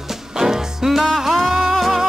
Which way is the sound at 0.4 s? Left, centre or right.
Centre.